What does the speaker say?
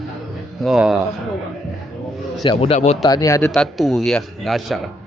Wah. Siap budak botak ni ada tatu lagi lah. Dahsyat lah.